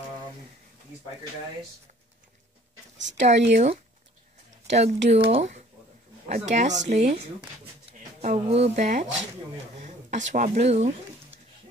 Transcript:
These biker guys. Staryu, Doduo, a Gastly, a Woobat, a Swablu,